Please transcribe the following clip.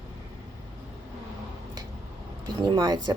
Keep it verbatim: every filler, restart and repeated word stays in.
Піднімається.